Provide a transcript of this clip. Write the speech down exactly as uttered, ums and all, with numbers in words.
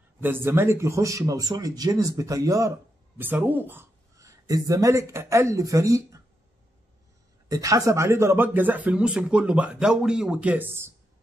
ده الزمالك يخش موسوعة جينيس بطيارة بصاروخ. الزمالك أقل فريق اتحسب عليه ضربات جزاء في الموسم كله بقى، دوري وكاس.